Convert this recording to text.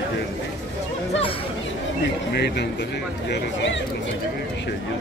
Geldik. İlk meydanda bir yarı karşılama gibi bir şey.